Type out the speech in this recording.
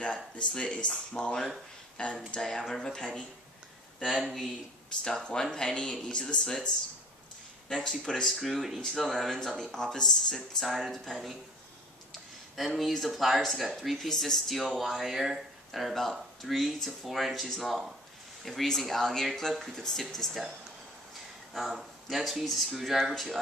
That the slit is smaller than the diameter of a penny. Then we stuck one penny in each of the slits. Next we put a screw in each of the lemons on the opposite side of the penny. Then we used the pliers to cut three pieces of steel wire that are about 3 to 4 inches long. If we're using alligator clip, we could skip this step. Next we use a screwdriver to